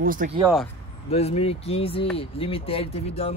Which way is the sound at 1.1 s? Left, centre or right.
Centre.